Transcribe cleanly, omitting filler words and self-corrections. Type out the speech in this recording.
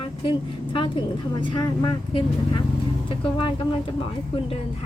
ากขึ้น เข้าถึงธรรมชาติมากขึ้นนะคะจักรวาลกำลังจะบอกให้คุณเดินทาง